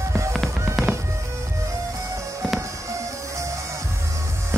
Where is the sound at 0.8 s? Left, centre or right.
Centre.